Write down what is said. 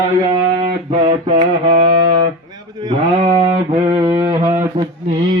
ભટઃ ગાભોહગ્નિ.